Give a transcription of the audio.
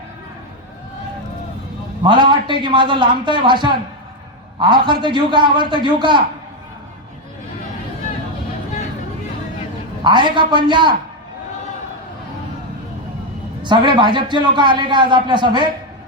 मला वाटतंय की माझं लांबतंय भाषण. आखर तर घेऊ का, आवर्त घेऊ का? आहे का पंजा? सगळे भाजपचे लोक आले का आज आपल्या सभेत?